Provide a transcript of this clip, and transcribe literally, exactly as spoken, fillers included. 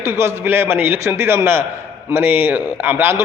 তুই কস বলে মানে ইলেকশন দিতাম না, মানে আমরা আন্দোলন।